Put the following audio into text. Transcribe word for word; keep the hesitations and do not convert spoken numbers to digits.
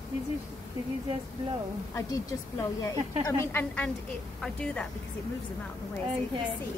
Did you did you just blow? I did just blow, yeah. It, I mean, and, and it, I do that because it moves them out of the way. So if you Okay. see,